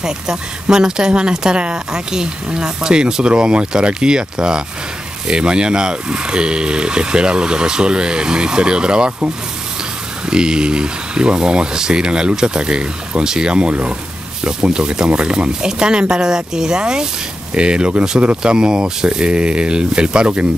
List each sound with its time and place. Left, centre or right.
0.0 s speech: centre
10.2 s speech: centre